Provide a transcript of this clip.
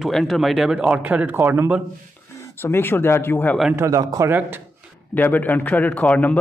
To enter my debit or credit card number. So make sure that you have entered the correct debit and credit card number.